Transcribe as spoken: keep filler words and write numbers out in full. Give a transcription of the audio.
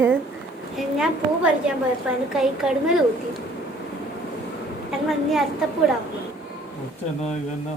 ഞാൻ പൂ പറിക്കാൻ പോയപ്പോൾ എന്റെ കൈ കടുമല കുത്തി. ഞങ്ങൾ ഇനി അത്തപ്പൂടാൻ പോകും. കൊച്ചെന്നാ ഇതെന്നാ?